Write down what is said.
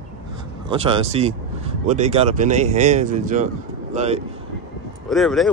I'm trying to see what they got up in their hands and junk. Like, whatever they